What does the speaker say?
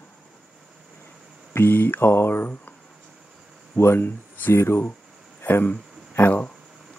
BR10ML.